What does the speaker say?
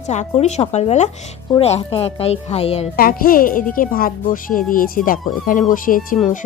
চা করি সকালবেলা করে একা একাই খাই। আর চা খেয়ে এদিকে ভাত বসিয়ে দিয়েছি। দেখো এখানে বসিয়েছি।